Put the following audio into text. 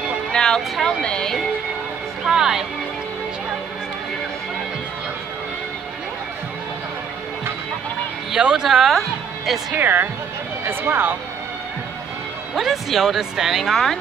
Now tell me, hi. Yoda is here as well. What is Yoda standing on?